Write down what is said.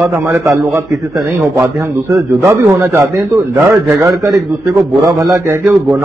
हमारे ताल्लुकात किसी से नहीं हो पाते, हम दूसरे से जुदा भी होना चाहते हैं, तो लड़ झगड़ कर एक दूसरे को बुरा भला कह के वो गुनाह।